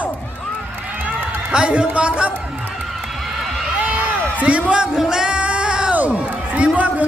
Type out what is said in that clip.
ใครถึงก่อนครับ สีม่วงถึงแล้ว สีม่วงถึง